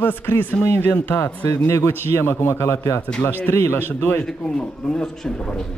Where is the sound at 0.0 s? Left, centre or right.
Left.